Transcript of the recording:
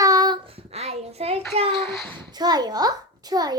알림 설정, 좋아요, 좋아요.